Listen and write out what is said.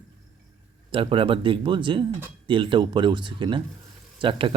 তারপরে আবার দেখব যে তেলটা উপরে উঠছে কিনা। চারটা।